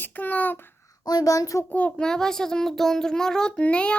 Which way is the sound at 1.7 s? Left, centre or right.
Centre.